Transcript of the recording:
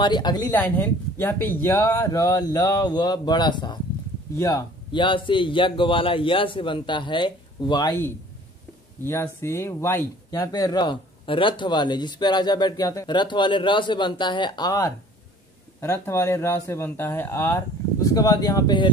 हमारी अगली लाइन है यहाँ पे य र ल व बड़ा सा, या से यज्ञ वाला य से बनता है वाई, या से वाई। यहाँ पे र रथ वाले जिस पे राजा बैठ के आते हैं, रथ वाले र से बनता है आर, रथ वाले र से बनता है आर। उसके बाद यहाँ पे है।